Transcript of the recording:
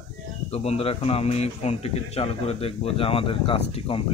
তো বন্ধুরা, এখন আমি ফোনটিকে চালু করে দেখব যে আমাদের কাজটি কমপ্লিট।